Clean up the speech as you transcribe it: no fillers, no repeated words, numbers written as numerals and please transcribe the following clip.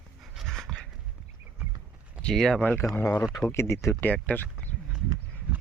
જીરા માલકા હોરું ઠોકી દીધું ટ્રેક્ટર.